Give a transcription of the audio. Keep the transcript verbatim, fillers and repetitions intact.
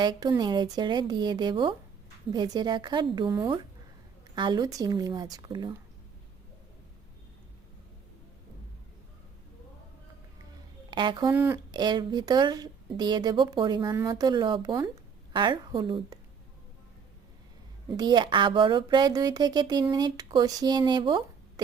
একটু নেড়ে চেড়ে দিয়ে দেব ভেজে রাখা ডুমুর, আলু, চিংড়ি মাছগুলো। এখন এর ভিতর দিয়ে দেব পরিমাণ মতো লবণ আর হলুদ। দিয়ে আবারও প্রায় দুই থেকে তিন মিনিট কষিয়ে নেব।